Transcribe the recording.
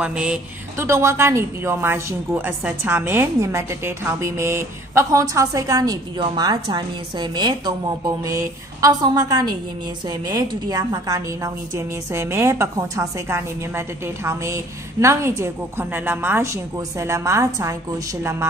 မယ်။သူတဝက်ကနေပြီးတော့မှရင်ကိုအဆက်ချမယ်။မြင်မှတ်တတဲထောင်ပေးမယ်။ပခုံး6စိတ်ကနေပြီးတော့မှဂျိုင်းမြင်ဆွဲမယ်။သုံးပုံပုံမယ်။အောက်ဆုံးမှတ်ကနေရင်မြင်ဆွဲမယ်။ဒုတိယမှတ်ကနေနောက်ရင်ကျမြင်ဆွဲမယ်။ပခုံး6စိတ်ကနေမြင်မှတ်တတဲထောင်မယ်။နောက်ရင်ကျကို9လက်မရင်ကို10လက်မဂျိုင်းကို8လက်မ။